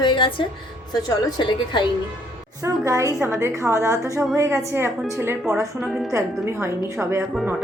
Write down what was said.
হয়ে গেছে। তো চলো ছেলেকে খাইনি। সো গাইজ, আমাদের খাওয়া দাওয়া তো সব হয়ে গেছে। এখন ছেলের পড়াশোনা কিন্তু একদমই হয়নি, সবে এখন 9টা।